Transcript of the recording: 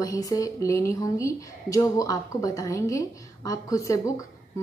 वहीं से लेनी होंगी जो वो आपको बताएंगे। आप खुद से बुक।